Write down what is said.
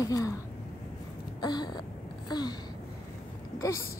This.